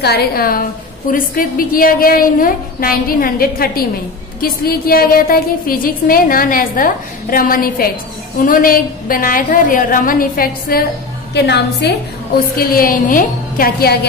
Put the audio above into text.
पुरस्कृत भी किया गया इन्हें 1930 में। किस लिए किया गया था कि फिजिक्स में known as the Raman effects, उन्होंने बनाया था रमन इफेक्ट्स के नाम से, उसके लिए इन्हें क्या किया गया।